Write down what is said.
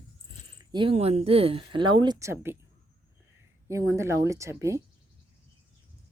இவங்க வந்து லவ்லி சப்பி. இவங்க வந்து லவ்லி சப்பி.